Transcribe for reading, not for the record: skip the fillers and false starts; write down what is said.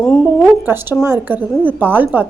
ரொம்பவும் கஷ்டமாக இருக்கிறது வந்து பால்.